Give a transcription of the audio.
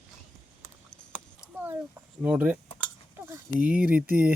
ನೋಡ್ರಿ, ಈ ರೀತಿ.